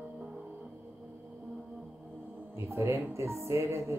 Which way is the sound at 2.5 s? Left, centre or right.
Right.